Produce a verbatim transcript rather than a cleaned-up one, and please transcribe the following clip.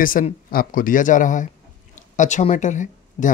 आपको दिया जा रहा है। अच्छा मैटर है, ध्यान।